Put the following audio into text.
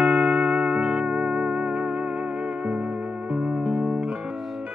(no speech)